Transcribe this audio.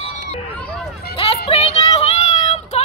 Let's bring her home!